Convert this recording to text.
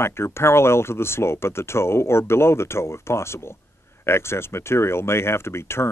Tractor parallel to the slope at the toe or below the toe if possible. Excess material may have to be turned.